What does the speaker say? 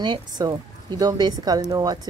It, so you don't basically know what to